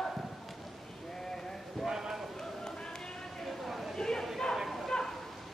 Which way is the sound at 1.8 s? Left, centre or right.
Centre.